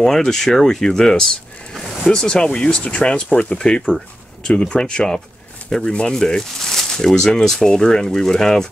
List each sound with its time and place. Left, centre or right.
0.0 s speech: centre